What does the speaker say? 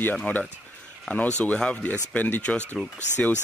and all that. And also we have the expenditure stroke sales.